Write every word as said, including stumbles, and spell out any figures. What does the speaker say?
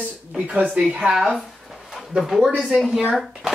Because they have, the board is in here.